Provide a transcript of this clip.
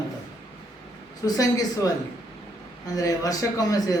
ಸುಸಂಗಿಸುವಲ್ಲಿ ಅಂದರೆ ವರ್ಷಕ್ಕೊಮ್ಮೆ.